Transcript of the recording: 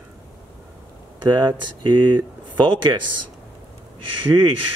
That is focus. Sheesh.